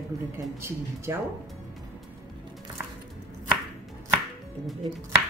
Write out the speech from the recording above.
Gunakan cili hijau. Kita boleh.